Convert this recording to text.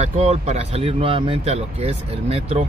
Caracol para salir nuevamente a lo que es el metro.